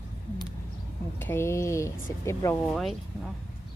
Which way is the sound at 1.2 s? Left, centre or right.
Centre.